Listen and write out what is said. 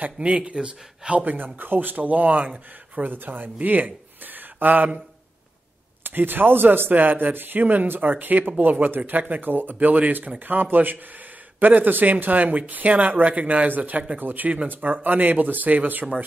Technique is helping them coast along for the time being. He tells us that humans are capable of what their technical abilities can accomplish, but at the same time, we cannot recognize that technical achievements are unable to save us from our